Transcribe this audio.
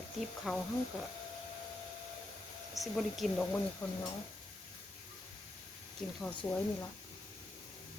ติบข้าวเฮาก็ สิบ่ได้กินดอกมื้อนี้ข้าวเหนียว กินข้าวสวยนี่ล่ะ